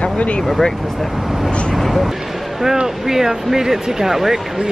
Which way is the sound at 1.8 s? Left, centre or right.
Centre.